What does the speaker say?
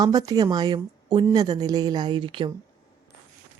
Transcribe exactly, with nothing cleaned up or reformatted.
സാമ്പത്തികമായും ഉന്നത നിലയിലായിരിക്കും.